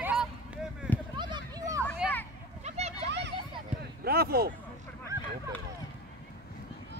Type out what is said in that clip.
Brawo!